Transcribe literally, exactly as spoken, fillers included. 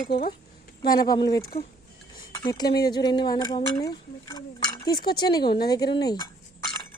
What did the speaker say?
కోవా వానపాములు వెతుకు. మెట్ల మీద చూడు ఎన్ని వానపాములు ఉన్నాయి. తీసుకొచ్చాను, ఇగో నా దగ్గర ఉన్నాయి.